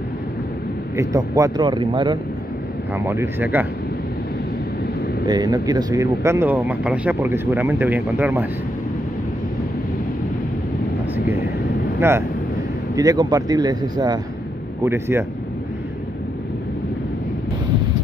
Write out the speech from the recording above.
Estos cuatro arrimaron a morirse acá. No quiero seguir buscando más para allá porque seguramente voy a encontrar más. Así que nada, quería compartirles esa curiosidad.